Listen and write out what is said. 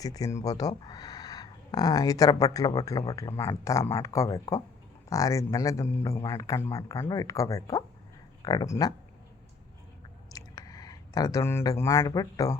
ತಿನ್ಬೋದು. ಈ ಥರ ಬಟ್ಲು ಬಟ್ಲು ಬಟ್ಲು ಮಾಡ್ತಾ ಮಾಡ್ಕೋಬೇಕು. ಆರಿದ ಮೇಲೆ ದುಂಡಗೆ ಮಾಡ್ಕೊಂಡು ಮಾಡ್ಕೊಂಡು ಇಟ್ಕೋಬೇಕು ಕಡುಬನ್ನ. ಈ ಥರ ದುಂಡಗೆ ಮಾಡಿಬಿಟ್ಟು.